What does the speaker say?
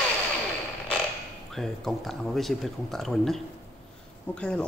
OK កុងតាក់របស់វាជាប្រភេទកុងតាក់រុញណា។ OK។